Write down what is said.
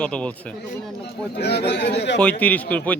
কত বলছে? 35 করে।